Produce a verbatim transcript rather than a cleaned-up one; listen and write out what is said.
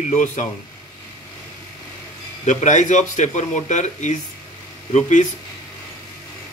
Low sound. The price of stepper motor is rupees.